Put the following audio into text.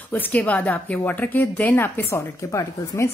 उसके बाद आपके वाटर के, then आपके सॉलिड के पार्टिकल्स में।